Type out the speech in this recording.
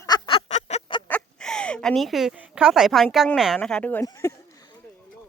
อันนี้คือข้าวสายพันธุ์กั้งหนานะคะทุกคน